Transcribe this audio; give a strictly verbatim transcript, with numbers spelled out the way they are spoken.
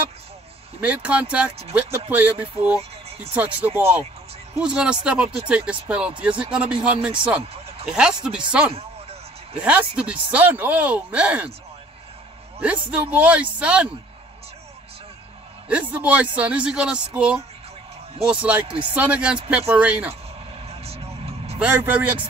He made contact with the player before he touched the ball. Who's gonna step up to take this penalty? Is it gonna be Heung-min Son? It has to be Son. It has to be Son. Oh, man. It's the boy Son. It's the boy Son. Is he gonna score? Most likely. Son against Pepe Reina. Very, very expensive.